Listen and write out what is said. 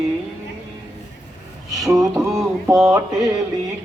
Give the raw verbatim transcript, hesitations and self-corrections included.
শুধু পটে।